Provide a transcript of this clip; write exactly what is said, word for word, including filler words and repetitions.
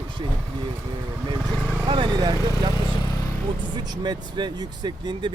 Şehitliği e, mevcut. Hemen ileride yaklaşık otuz üç metre yüksekliğinde.